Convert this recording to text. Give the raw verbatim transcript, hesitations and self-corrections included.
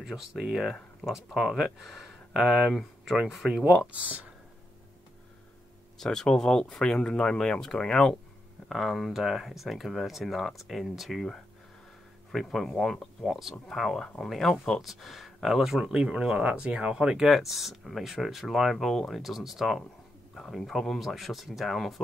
Just the uh, last part of it. Um, drawing three watts. So twelve volt, three hundred nine milliamps going out, and uh, it's then converting that into three point one watts of power on the output. Uh, let's run, leave it running like that, see how hot it gets, and make sure it's reliable and it doesn't start having problems like shutting down or